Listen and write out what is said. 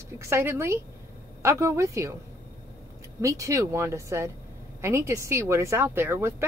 excitedly. I'll go with you. Me too, Wanda said. I need to see what is out there with